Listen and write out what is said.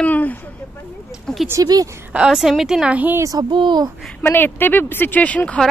କିଛି ବି ସେମିତି ନାହିଁ, ସବୁ ମାନେ ଏତେ ବି ସିଚୁଏସନ୍ ଖରାପ।